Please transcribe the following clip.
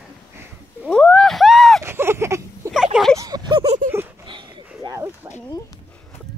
What? Hi guys. That was funny.